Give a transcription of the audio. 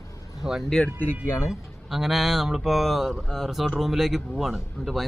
വണ്ടി എടുത്തിരിക്കുകയാണ്. അങ്ങനെ നമ്മളിപ്പോൾ റിസോർട്ട് റൂമിലേക്ക് പോവാണ്. എന്നിട്ട്.